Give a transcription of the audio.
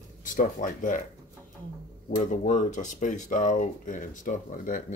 Stuff like that, where the words are spaced out and stuff like that.